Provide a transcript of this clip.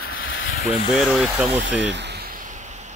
Pueden ver, hoy estamos en